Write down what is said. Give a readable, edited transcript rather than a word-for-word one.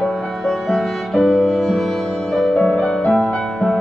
(no speech)